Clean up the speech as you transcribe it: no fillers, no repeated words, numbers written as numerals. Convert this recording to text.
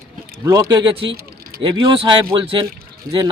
ব্লকে গেছি, এবিও সাহেব বলছেন যে।